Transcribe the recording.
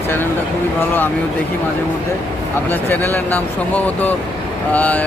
চ্যানেলটা খুবই ভালো, আমিও দেখি মাঝে মধ্যে। আপনার চ্যানেলের নাম সম্ভবত।